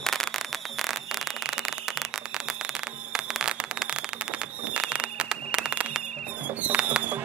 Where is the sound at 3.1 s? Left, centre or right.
Centre.